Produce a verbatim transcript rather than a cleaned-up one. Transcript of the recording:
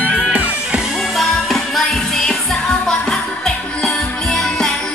ผู้บ่าวไม่จีบสาวบ่ทันเป็นเลิกเรียนและ